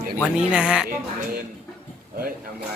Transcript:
วันนี้นะฮะ เฮ้ยทำอะไร